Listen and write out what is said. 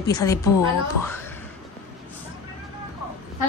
Pieza de popo.